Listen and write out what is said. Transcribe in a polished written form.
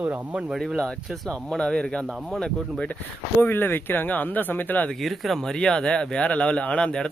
ஒரு அம்மன் வடிவில் அச்சஸில் அம்மனாகவே இருக்குது. அந்த அம்மனை கூட்டின்னு போயிட்டு கோவிலில் வைக்கிறாங்க. அந்த சமயத்தில் அதுக்கு இருக்கிற மரியாதை வேற லெவல். ஆனால் அந்த இடத்துல.